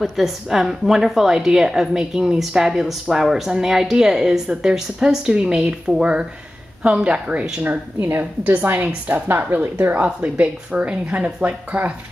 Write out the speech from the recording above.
With this wonderful idea of making these fabulous flowers. And the idea is that they're supposed to be made for home decoration or, you know, designing stuff. Not really, they're awfully big for any kind of like craft.